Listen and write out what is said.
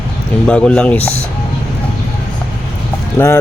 Yung bagong langis. Na.